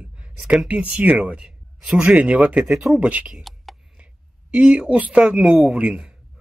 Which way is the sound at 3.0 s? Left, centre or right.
Right.